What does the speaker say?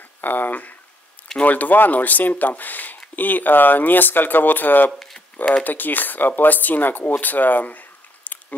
0,2, 0,7 там. И несколько вот таких пластинок от